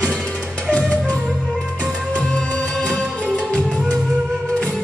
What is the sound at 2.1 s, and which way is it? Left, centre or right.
Music, centre.